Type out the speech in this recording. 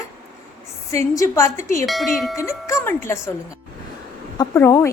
செஞ்சு பார்த்துட்டு எப்படி இருக்குன்னு கமெண்ட்ல சொல்லுங்கள். அப்புறம்.